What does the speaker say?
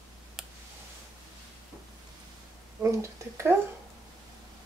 Ето така.